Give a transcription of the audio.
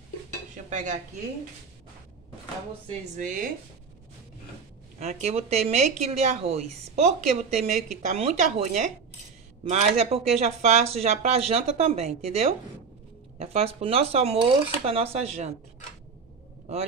Deixa eu pegar aqui pra vocês verem. Aqui eu botei meio quilo de arroz. Por que botei meio quilo? Tá muito arroz, né? Mas é porque já faço já pra janta também, entendeu? Já faço pro nosso almoço e pra nossa janta. Olha.